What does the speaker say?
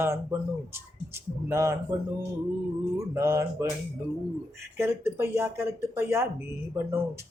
நான் பண்ணு, நான் பண்ணு, நான் பண்ணு. கரெக்டு பையா, கரெக்டு பையா, நீ பண்ணு.